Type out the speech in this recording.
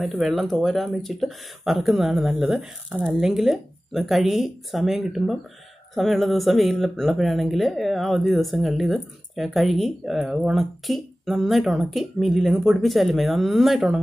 നന്നായിട്ട് വെള്ളം തോരാൻ വെച്ചിട്ട് വറക്കുന്നതാണ് നല്ലത്. അതല്ലെങ്കിൽ കഴുകി സമയം കിട്ടുമ്പം, സമയമുള്ള ദിവസം വെയിലുള്ളപ്പോഴാണെങ്കിൽ അവധി ദിവസങ്ങളിൽ ഇത് കഴുകി ഉണക്കി, നന്നായിട്ട് ഉണക്കി മില്ലിലങ്ങ് പൊടിപ്പിച്ചാലും മതി. നന്നായിട്ട് ഉണങ്ങണം.